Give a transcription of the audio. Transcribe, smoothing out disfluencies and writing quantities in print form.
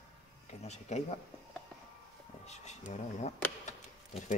Que no se caiga. Eso es, y ahora ya. Perfecto.